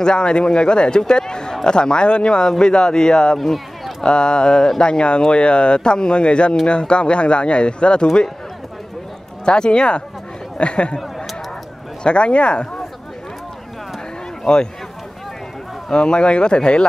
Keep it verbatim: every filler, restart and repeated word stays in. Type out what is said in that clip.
Rào này thì mọi người có thể chúc Tết thoải mái hơn, nhưng mà bây giờ thì uh, uh, đành ngồi thăm người dân qua một cái hàng rào như này rất là thú vị. Chào chị nhá. Chào các anh nhá. Ôi, uh, mọi người có thể thấy là.